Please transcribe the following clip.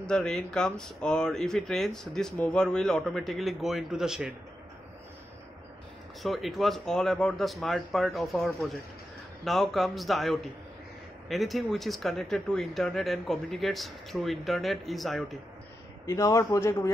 The rain comes or if it rains, this mower will automatically go into the shade. So it was all about the smart part of our project. Now comes the IoT. Anything which is connected to internet and communicates through internet is IoT. In our project, we